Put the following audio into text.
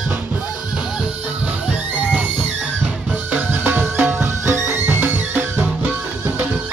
(no speech)